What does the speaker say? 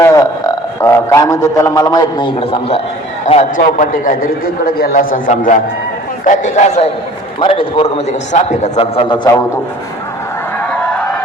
काय म्हणते त्याला मला माहित नाही इकडे समजा. हा चौपाटी काहीतरी तिकडे गेला असं समजा. काय ते काय असं आहे मराठीत पोरग म्हणजे का साप आहे का चाल चालता चावतो.